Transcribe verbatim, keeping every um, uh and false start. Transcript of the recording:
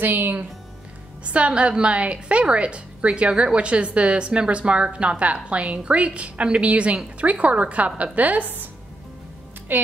Using some of my favorite Greek yogurt, which is this Member's Mark Non-Fat Plain Greek. I'm gonna be using three quarter cup of this.